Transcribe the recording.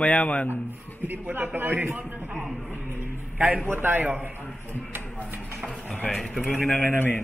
Mayaman. Hindi po totoo yun. Kain po tayo. Okay, ito po yung kinakain namin.